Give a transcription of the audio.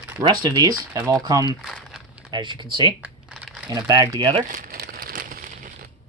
The rest of these have all come, as you can see, in a bag together.